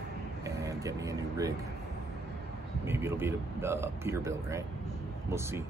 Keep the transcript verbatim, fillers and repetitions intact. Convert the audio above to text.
and get me a new rig. Maybe it'll be the uh, Peterbilt, right? We'll see.